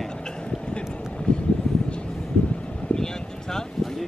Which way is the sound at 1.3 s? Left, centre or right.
Left.